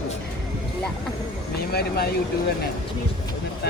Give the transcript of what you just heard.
ഇല്ല. മെയിൻ വരുമാനം യൂട്യൂബ് തന്നെ. നിർത്താൻ.